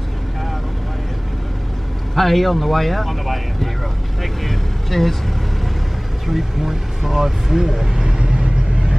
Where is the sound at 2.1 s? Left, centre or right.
Centre.